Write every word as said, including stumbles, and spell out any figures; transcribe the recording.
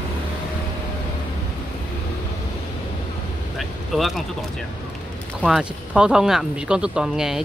来，蚵仔讲足大只，看是普通啊，毋是讲足大个。